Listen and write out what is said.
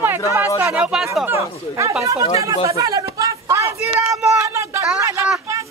Pásítọ̀ ni ó pásítọ̀. Ẹ pásítọ̀. Àǹtí Rámọ́.